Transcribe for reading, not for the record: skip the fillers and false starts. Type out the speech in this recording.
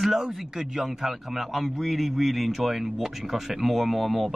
There's loads of good young talent coming up. I'm really, really enjoying watching CrossFit more and more and more.